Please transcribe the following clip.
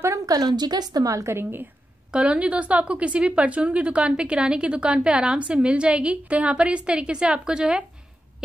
पर हम कलौंजी का इस्तेमाल करेंगे। कलौंजी दोस्तों आपको किसी भी परचून की दुकान पे, किराने की दुकान पे आराम से मिल जाएगी। तो यहाँ पर इस तरीके से आपको जो है